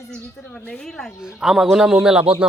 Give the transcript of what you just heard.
ভিতরে মানে এই লাগে। আমাগো নামও মেলা বদনাম।